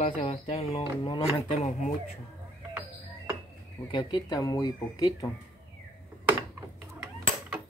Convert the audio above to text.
Sebastián, no nos metemos mucho, porque aquí está muy poquito.